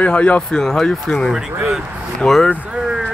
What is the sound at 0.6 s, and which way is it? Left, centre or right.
Speech, centre.